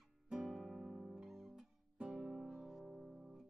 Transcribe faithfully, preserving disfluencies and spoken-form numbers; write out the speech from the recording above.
(no speech)